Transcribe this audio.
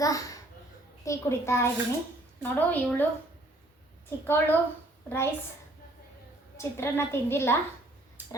Tea ಕುಡಿತಾ ಇದ್ದೀನಿ. ನೋಡು, ಇವಳು ಚಿಕ್ಕವಳು ರೈಸ್ ಚಿತ್ರಾನ್ನ ತಿಂದಿಲ್ಲ.